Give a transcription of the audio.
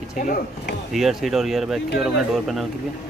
पीछे की rear seat और रियर बैक की और अपने डोर पैनल की भी।